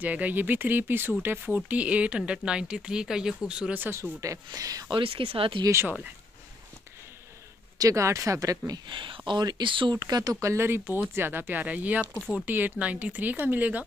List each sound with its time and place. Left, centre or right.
0.0 s speech: right
3.9 s speech: right
4.5 s speech: right
4.9 s speech: right
7.8 s speech: right
8.8 s speech: right
10.4 s speech: right